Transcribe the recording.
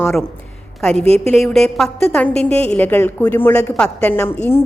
മാറും. കരിവേപ്പിലയുടെ 10 തണ്ടിൻ്റെ ഇലകൾ, കുരുമുളക് 10 എണ്ണം, ഇഞ്ചി.